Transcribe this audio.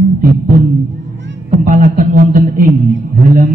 Dipun kempalaken wonten ing halaman.